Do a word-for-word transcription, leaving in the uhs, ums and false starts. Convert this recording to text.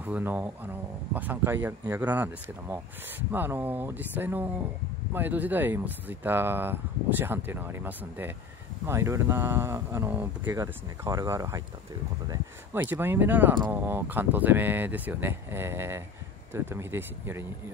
風の、あの、まあ、さんかい櫓なんですけども、まあ、あの実際の、まあ、江戸時代も続いたお師範というのがありますんで、まあ、いろいろなあの武家がですね、変わる変わる入ったということで、まあ、一番有名なのはあの関東攻めですよね。えー、豊臣秀頼に。